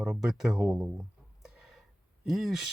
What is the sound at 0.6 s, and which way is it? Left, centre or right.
Speech, right.